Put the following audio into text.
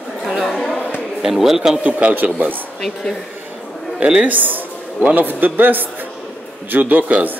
Hello. And welcome to Culture Buzz. Thank you. Alice, one of the best judokas.